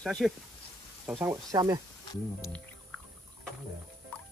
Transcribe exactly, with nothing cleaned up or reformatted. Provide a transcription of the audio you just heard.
下去，走上下面。嗯。